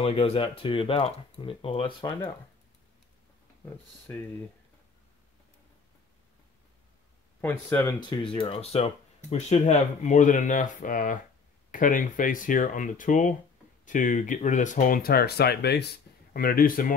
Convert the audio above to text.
Only goes out to about, well, let's find out. Let's see, 0.720. So we should have more than enough cutting face here on the tool to get rid of this whole entire sight base. I'm going to do some more.